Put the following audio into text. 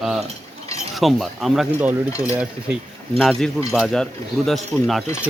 সোমবার। আমরা কিন্তু অলরেডি চলে আসছি সেই নাজিরপুর বাজার, গুরুদাসপুর, নাটোর।